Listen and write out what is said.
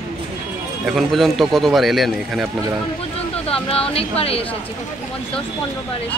এখন পর্যন্ত কতবার এলেন এখানে আপনাদের? এখন পর্যন্ত তো আমরা অনেকবার এসেছি, 10-15 বার।